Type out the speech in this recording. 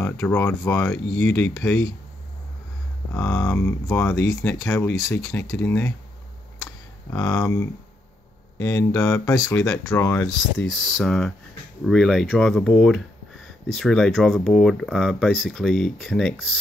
Derived via UDP, via the Ethernet cable you see connected in there. Basically that drives this relay driver board. This relay driver board basically connects.